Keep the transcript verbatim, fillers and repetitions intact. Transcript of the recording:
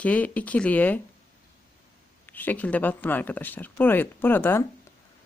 İkiliye şu şekilde battım arkadaşlar. Burayı buradan.